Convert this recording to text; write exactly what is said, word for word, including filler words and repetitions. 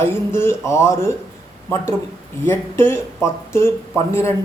ஐந்து, ஆறு மற்றும் எட்டு, பத்து, பன்னிரண்டு.